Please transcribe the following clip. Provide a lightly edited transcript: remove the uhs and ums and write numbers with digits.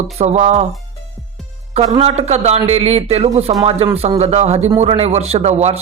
ಉತ್ಸವ. ಕರ್ನಾಟಕ ದಾಂಡೇಲಿ ತೆಲುಗು ಸಮಾಜಂ ಸಂಘದ 13ನೇ ವರ್ಷದ.